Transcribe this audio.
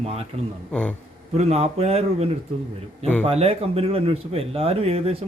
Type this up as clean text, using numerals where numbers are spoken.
മാറ്റണം എന്നാണ്. ഒരു 40,000 രൂപേന്റെ അടുത്തത് വരും. ഞാൻ പല കമ്പനികൾ അന്വേഷിച്ചപ്പോൾ എല്ലാവരും ഏകദേശം.